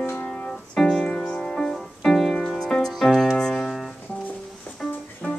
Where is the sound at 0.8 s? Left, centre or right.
Centre.